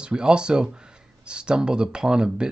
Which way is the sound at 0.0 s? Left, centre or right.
Centre.